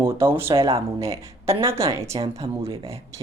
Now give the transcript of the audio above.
သုံးစွဲလာမှုနဲ့သေနတ်ကိုင်အကြမ်းဖက်မှုတွေပဲဖြစ်။